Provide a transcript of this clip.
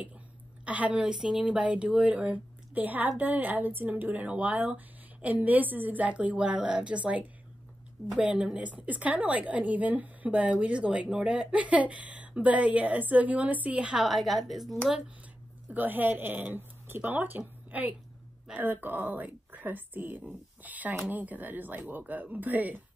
I haven't really seen anybody do it, or if they have done it, I haven't seen them do it in a while. And this is exactly what I love, just like randomness. It's kind of like uneven, but we just gonna ignore that. But yeah, so if you want to see how I got this look, go ahead and keep on watching. All right, I look all like crusty and shiny because I just like woke up, but.